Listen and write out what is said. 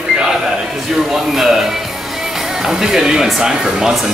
Forgot about it because you were wanting to. I don't think I had anyone signed for months and